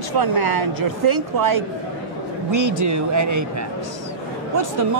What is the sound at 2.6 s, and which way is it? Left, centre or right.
Speech, right.